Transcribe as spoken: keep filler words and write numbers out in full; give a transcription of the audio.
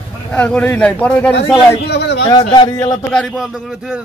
এখন এই নাই, পরের গাড়ি চালাই, গাড়ি এলা তো গাড়ি বন্ধ করে।